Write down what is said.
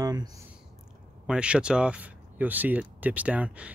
When it shuts off, you'll see it dips down.